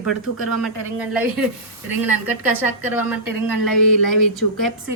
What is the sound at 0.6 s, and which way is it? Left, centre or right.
A woman's voice, centre.